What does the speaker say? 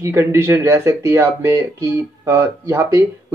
की कंडीशन रह सकती है आप में कि यहाँ पे।